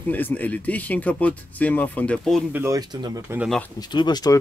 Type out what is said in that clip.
Ist ein LEDchen kaputt, sehen wir von der Bodenbeleuchtung, damit man in der Nacht nicht drüber stolpert.